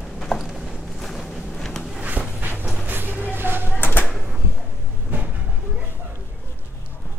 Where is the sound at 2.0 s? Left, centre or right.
Right.